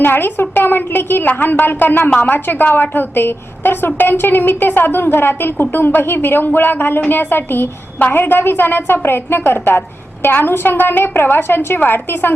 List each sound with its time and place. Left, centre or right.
0.0 s a woman's voice: left